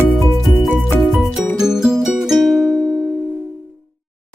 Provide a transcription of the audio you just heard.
(no speech)